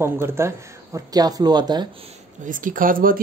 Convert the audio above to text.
Perform करता है और क्या फ्लो आता है। इसकी खास बात।